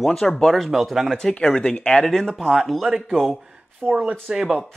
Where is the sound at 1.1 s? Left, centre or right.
Centre.